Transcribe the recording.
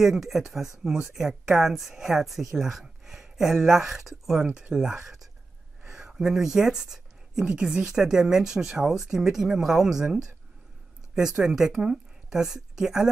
Irgendetwas muss er ganz herzlich lachen. Er lacht und lacht. Und wenn du jetzt in die Gesichter der Menschen schaust, die mit ihm im Raum sind, wirst du entdecken, dass die